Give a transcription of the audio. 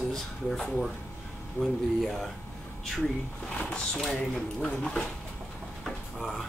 Therefore, when the tree is swaying in the wind,